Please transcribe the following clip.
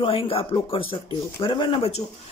Drawing आप लोग कर सकते हो, बराबर ना बच्चों?